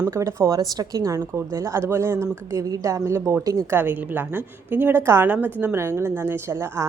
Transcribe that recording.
നമുക്കിവിടെ forest trekking ആണ് കൂടുതൽ. അതുപോലെ തന്നെ നമുക്ക് ഗവി ഡാമിൽ ബോട്ടിംഗ് ഒക്കെ അവൈലബിൾ ആണ്. പിന്നെ ഇവിടെ കാണാൻ പറ്റുന്ന മൃഗങ്ങൾ എന്താണെന്ന് വെച്ചാൽ